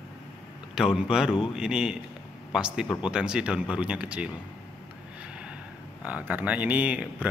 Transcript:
Daun baru ini pasti berpotensi daun barunya kecil. Nah, karena ini